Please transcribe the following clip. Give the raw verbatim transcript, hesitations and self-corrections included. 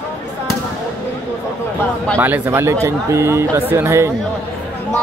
បាទ លេខសេវាលើកចេញពីប្រសឿនហេង។